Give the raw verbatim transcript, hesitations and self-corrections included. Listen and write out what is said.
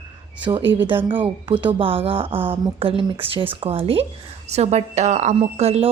So ఈ విధంగా ఉప్పుతో బాగా ఆ ముక్కల్ని మిక్స్ చేసుకోవాలి. సో బట్ ఆ ముక్కల్లో.